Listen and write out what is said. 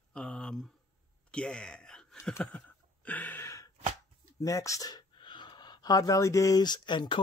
Yeah. Next, Hot Valley Days and